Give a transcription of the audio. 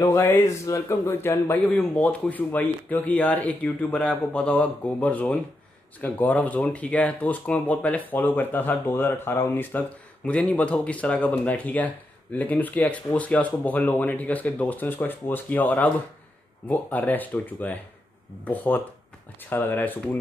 Hello guys, welcome to channel. भाई अभी मैं बहुत खुश हूँ भाई, क्योंकि यार एक यूट्यूबर है, आपको पता होगा, गोबर जोन, इसका गौरव जोन, ठीक है। तो उसको मैं बहुत पहले फॉलो करता था 2018-19 तक। मुझे नहीं पता वो किस तरह का बंदा है, ठीक है, लेकिन उसके एक्सपोज किया उसको बहुत लोगों ने, ठीक है, उसके दोस्तों ने उसको एक्सपोज किया और अब वो अरेस्ट हो चुका है। बहुत अच्छा लग रहा है, सुकून।